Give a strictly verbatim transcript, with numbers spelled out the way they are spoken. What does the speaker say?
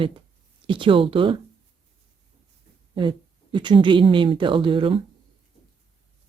Evet, iki oldu. Evet, üçüncü ilmeğimi de alıyorum.